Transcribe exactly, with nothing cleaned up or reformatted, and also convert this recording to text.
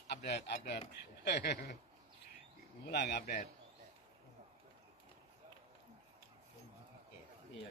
อาบแดดอาบแดด ฝรั่งอาบแดด